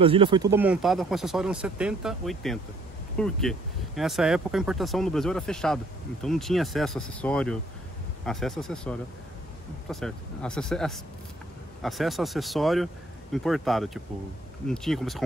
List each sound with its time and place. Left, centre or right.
0.0 s speech: centre